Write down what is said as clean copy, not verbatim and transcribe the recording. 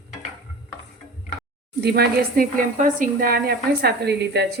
ધીમા ગેસની ફ્લેમ પર સિંગદાણાને આપણે સાતળી લીધા છે.